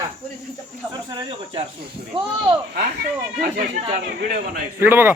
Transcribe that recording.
सुरसुरे देऊ का चार सुरसुरे? हो. हा? असे असे चार व्हिडिओ बनायचे. इकडे बघा.